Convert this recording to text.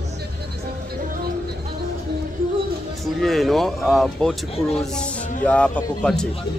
Tuli eno boat cruise ya Purple Party.